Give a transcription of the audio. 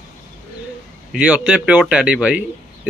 ये होते हैं प्योर टैडी भाई।